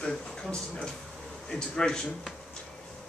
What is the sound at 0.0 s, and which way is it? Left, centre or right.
Speech, centre.